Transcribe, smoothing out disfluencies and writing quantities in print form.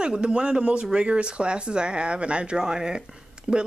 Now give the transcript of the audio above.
Like one of the most rigorous classes I have, and I draw in it. But